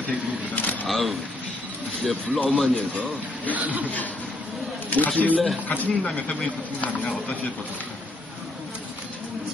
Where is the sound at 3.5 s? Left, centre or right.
Right.